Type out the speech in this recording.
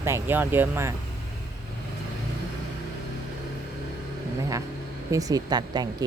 แตกยอดเยอะมาก เห็นไหมคะพี่สีตัดแต่งกิ่ง